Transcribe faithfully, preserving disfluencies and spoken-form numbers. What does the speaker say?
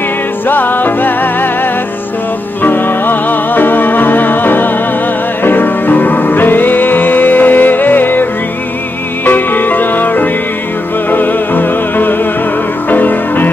Is a vast supply. There is a river.